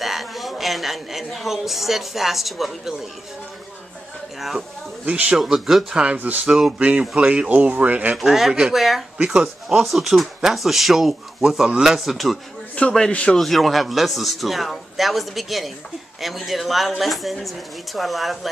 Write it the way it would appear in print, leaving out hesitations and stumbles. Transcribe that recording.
That and hold steadfast to what we believe. You know? These show, The Good Times, is still being played over and over again. Everywhere. Because also, too, that's a show with a lesson to it. Too many shows you don't have lessons to it. No, that was the beginning. And we did a lot of lessons. We taught a lot of lessons.